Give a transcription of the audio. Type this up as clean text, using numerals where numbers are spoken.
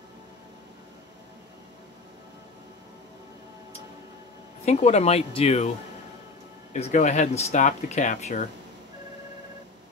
I think what I might do is go ahead and stop the capture.